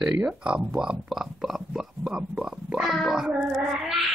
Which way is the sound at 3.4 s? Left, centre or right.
Centre.